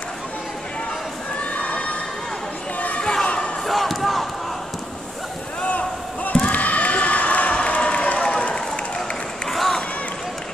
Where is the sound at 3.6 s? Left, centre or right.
Centre.